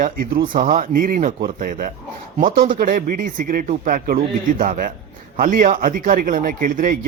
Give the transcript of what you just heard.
ಇದ್ರೂ ಸಹ ನೀರಿನ ಕೊರತೆ ಇದೆ. ಮತ್ತೊಂದು ಕಡೆ ಬೀಡಿ ಸಿಗರೇಟು ಪ್ಯಾಕ್ಗಳು ಬಿದ್ದಿದ್ದಾವೆ. ಅಲ್ಲಿಯ ಅಧಿಕಾರಿಗಳನ್ನ ಕೇಳಿದ್ರೆ.